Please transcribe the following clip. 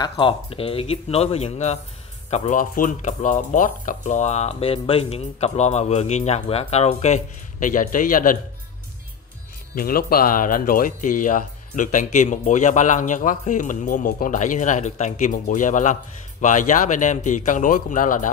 Hát hò để ghép nối với những cặp loa full, cặp loa Bose, cặp loa B&B, những cặp loa mà vừa nghe nhạc vừa hát karaoke để giải trí gia đình. Những lúc rảnh rỗi thì được tặng kèm một bộ dây ba lăng nha các bác. Khi mình mua một con đẩy như thế này được tặng kèm một bộ dây ba lăng, và giá bên em thì cân đối cũng đã.